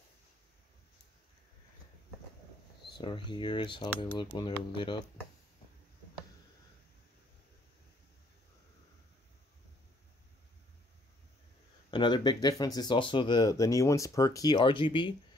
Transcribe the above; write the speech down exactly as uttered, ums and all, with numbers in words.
So here's how they look when they're lit up. Another big difference is also the, the new ones per key R G B.